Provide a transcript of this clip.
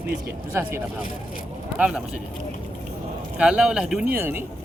Ni sikit, susah sikit nak faham. Faham tak maksud dia? Kalaulah dunia ni.